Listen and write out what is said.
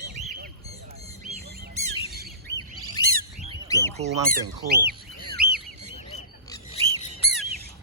เปลี่ยนคู่มั่งเปลี่ยนคู่